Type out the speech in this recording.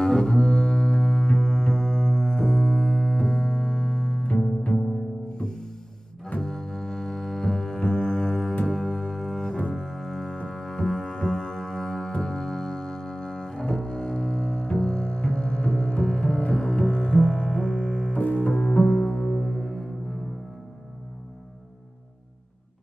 (no speech)